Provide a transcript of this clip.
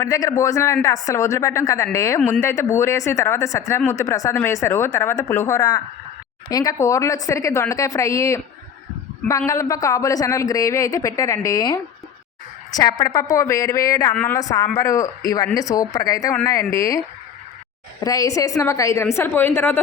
దగ్గర భోజనాలు అంటే అస్సలు వదిలిపెట్టం కదండి. ముందైతే బూరేసి తర్వాత సత్యనారాయణమూర్తి ప్రసాదం వేశారు. తర్వాత పులిహోర, ఇంకా కూరలు వచ్చేసరికి దొండకాయ ఫ్రై, బంగాళదుంప కాబూలు శనగలు గ్రేవీ అయితే పెట్టారండి. చప్పటిపప్పు, వేడి వేడి అన్నంలో సాంబారు, ఇవన్నీ సూపర్గా అయితే ఉన్నాయండి. రైస్ వేసిన ఒక 5 నిమిషాలు పోయిన తర్వాత.